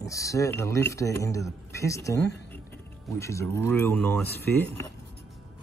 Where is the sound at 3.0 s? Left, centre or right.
Centre.